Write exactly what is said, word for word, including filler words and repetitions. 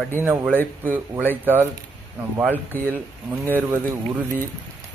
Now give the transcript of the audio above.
கடின உழைப்பு உழைத்தால் நம் வாழ்க்கையில் முன்னேறுவது உறுதி.